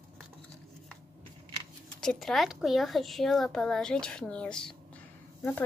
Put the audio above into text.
Тетрадку я хотела положить вниз, но